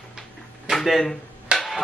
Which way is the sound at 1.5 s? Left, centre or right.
Right.